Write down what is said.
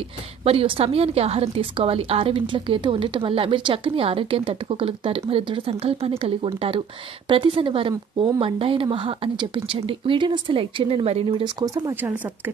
మరియు సమయానికి ఆహారం తీసుకోవాలి. ఆరవింట్లో కేతు ఉండటం వల్ల మీరు చక్కని ఆరోగ్యాన్ని తట్టుకోగలుగుతారు మరియు దృఢ సంకల్పాన్ని కలిగి ఉంటారు. ప్రతి శనివారం ఓం మండాయ నమః అని జపించండి. వీడియో నచ్చితే లైక్ చేయండి. మరిన్ని వీడియోస్ కోసం మా ఛానల్ సబ్స్క్రైబ్.